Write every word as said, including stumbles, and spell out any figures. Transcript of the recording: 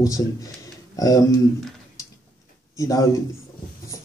Important. Um, you know,